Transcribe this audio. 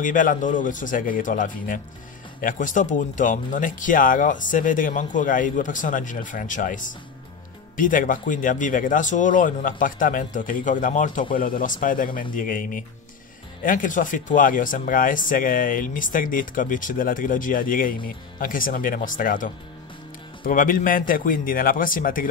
Rivelando loro il suo segreto alla fine. E a questo punto non è chiaro se vedremo ancora i due personaggi nel franchise. Peter va quindi a vivere da solo in un appartamento che ricorda molto quello dello Spider-Man di Raimi. E anche il suo affittuario sembra essere il Mr. Ditkovich della trilogia di Raimi, anche se non viene mostrato. Probabilmente quindi nella prossima trilogia